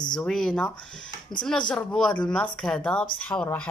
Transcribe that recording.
زوينة. نتمنى تجربوا هذا الماسك هذا بصحة والراحة.